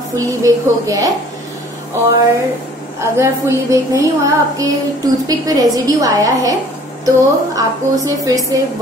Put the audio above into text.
Fully bake हो गया है। और अगर फुल्ली बेक नहीं हुआ, आपके टूथपिक पे रेजिड्यू आया है, तो आपको उसे फिर से